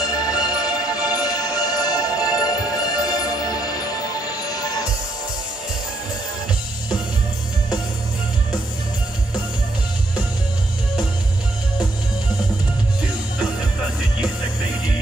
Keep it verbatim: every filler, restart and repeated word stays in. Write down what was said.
Two thousand thousand years like